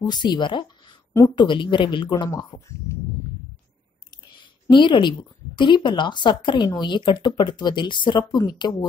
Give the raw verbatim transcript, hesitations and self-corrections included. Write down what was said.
பூசி வர மூட்டு வலி விரைவில் குணமாகும். நீரிழிவு. திரிபலா சர்க்கரை நோயை கட்டுப்படுத்துவதில் சிறப்பு மிக்க ஓர்.